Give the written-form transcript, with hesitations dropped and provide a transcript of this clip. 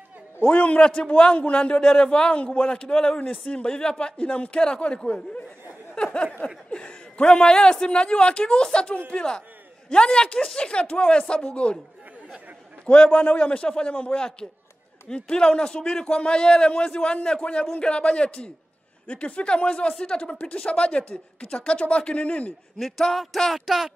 Huyu mratibu wangu na ndio dereva wangu bwana Kidole, huyu ni Simba. Hivi hapa inamkera kweli kweli. Kwa hiyo Mayele si mnajua akigusa tu mpira, yaani akishika tu wewe hesabu goli. Kwa hiyo bwana huyu ameshafanya mambo yake. Mpira unasubiri kwa Mayele mwezi wa 4 kwenye bunge la bajeti. Ikifika mwezi wa 6 tumepitisha bajeti, kitakachobaki ni nini? Ni ta ta ta.